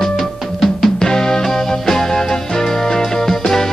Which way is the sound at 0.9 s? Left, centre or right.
Centre.